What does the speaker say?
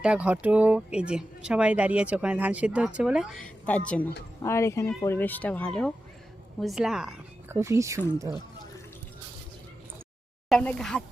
একটা ঘটক, এই যে সবাই দাঁড়িয়ে আছে ওখানে, ধান সিদ্ধ হচ্ছে বলে তার জন্য। আর এখানে পরিবেশটা ভালো, বুঝলা, খুবই সুন্দর। সামনে ঘাট।